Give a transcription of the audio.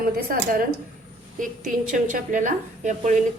मध्ये साधारण 1-3 चमचे आपल्याला या पळीने.